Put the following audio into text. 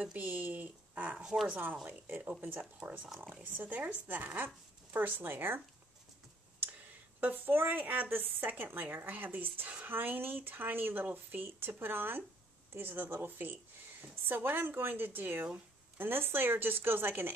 Would be horizontally. It opens up horizontally. So there's that first layer. Before I add the second layer, I have these tiny, tiny little feet to put on. These are the little feet. So what I'm going to do, and this layer just goes like an